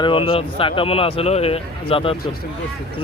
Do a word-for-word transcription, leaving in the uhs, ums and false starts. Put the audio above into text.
চাকা মনে আছিল, যাতায়াত করছে।